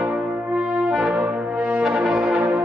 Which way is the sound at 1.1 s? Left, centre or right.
Right.